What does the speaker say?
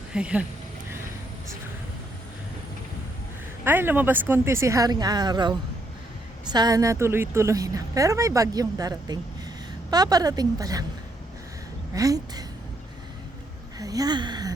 Ayan. Ay, lumabas konti si Haring Araw. Sana tuloy-tuloy na. Pero may bagyong darating. Paparating pa lang. Right? Ayan.